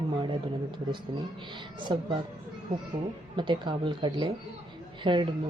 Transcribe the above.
ಮಾಡೋದು ನಾನು ತೋರಿಸ್ತೀನಿ. ಸ್ವಲ್ಪ ಉಪ್ಪು ಮತ್ತು ಕಾಬೂಲ್ ಕಡಲೆ ಎರಡನ್ನು.